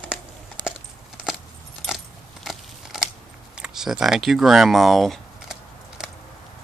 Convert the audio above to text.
Say thank you, Grandma.